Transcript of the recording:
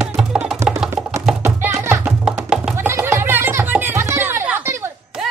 ஏய், அட்ரா. ஒத்தடி போடு, அப்படியே ஒத்தடி போடு, ஒத்தடி போடு.